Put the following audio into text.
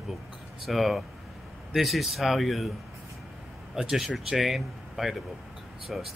Book. So this is how you adjust your chain by the book. So.